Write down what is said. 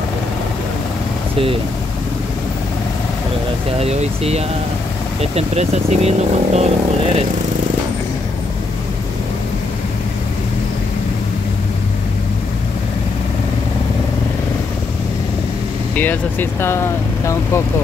Sí. Pero gracias a Dios, hoy sí ya esta empresa sí vino con todos los poderes. Y eso sí está un poco.